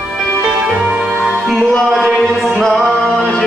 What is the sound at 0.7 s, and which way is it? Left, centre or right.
Music, centre.